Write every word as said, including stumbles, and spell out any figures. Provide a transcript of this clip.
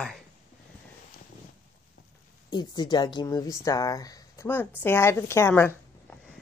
It's the doggy movie star. Come on, say hi to the camera.